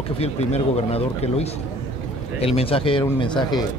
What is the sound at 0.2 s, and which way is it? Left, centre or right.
Speech, left.